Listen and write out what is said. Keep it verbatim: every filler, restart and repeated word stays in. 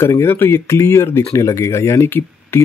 करेंगे ना तो ये क्लियर दिखने लगेगा, यानी कि तीन।